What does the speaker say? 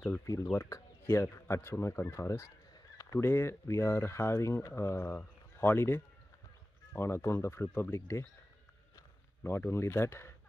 Field work here at Sonakhan Forest. Today we are having a holiday on account of Republic Day. Not only that,